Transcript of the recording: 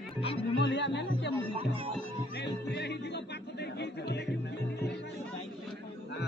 ᱵᱤᱢᱚᱞ ᱭᱟ ᱢᱮᱱ ᱪᱮᱫ?